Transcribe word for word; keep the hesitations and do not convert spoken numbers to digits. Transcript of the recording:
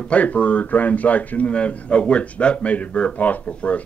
Paper transaction, and of which that made it very possible for us.